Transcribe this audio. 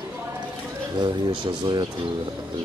ها هي شظايا.